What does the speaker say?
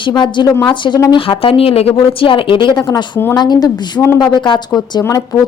ভাজছিল মাছ, সেজন্য আমি হাতা নিয়ে লেগে পড়েছি। আর এদিকে দেখো না, সুমনা কিন্তু ভীষণভাবে কাজ করছে, মানে।